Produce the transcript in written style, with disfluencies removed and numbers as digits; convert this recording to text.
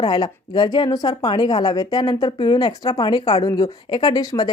राहायला. गरजेनुसार पाणी घालावे. त्यानंतर पिळून एक्स्ट्रा पाणी काढून घेऊ. एका डिशमध्ये.